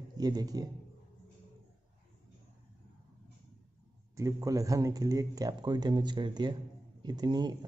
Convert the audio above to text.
ये देखिए, क्लिप को लगाने के लिए कैप को ही डैमेज कर दिया। इतनी।